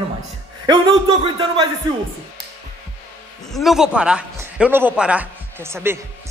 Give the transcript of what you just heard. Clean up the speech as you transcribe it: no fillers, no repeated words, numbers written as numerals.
Mais. Eu não tô aguentando mais esse urso. Não vou parar. Eu não vou parar. Quer saber?